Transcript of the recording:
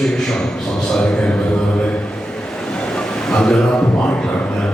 ശേഷം സംസാരിക്കാൻ വരുന്നവരെ അങ്കലാപ്പുമായിട്ടാണ് ഞാൻ.